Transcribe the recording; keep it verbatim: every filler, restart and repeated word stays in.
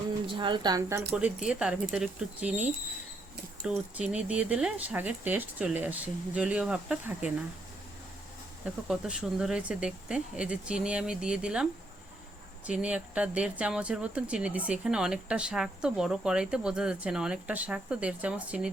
ঝাল টান টান করে দিয়ে তার ভিতরে একটু চিনি একটু চিনি দিয়ে দিলে শাকের টেস্ট চলে আসে, জলীয় ভাবটা থাকে না। দেখো কত সুন্দর হয়েছে দেখতে। এই যে চিনি আমি দিয়ে দিলাম, চিনি একটা দেড় চামচের মতন চিনি দিছি। এখানে অনেকটা শাক তো বড় কড়াইতে বোঝা যাচ্ছে না, অনেকটা শাক তো দেড় চামচ চিনি।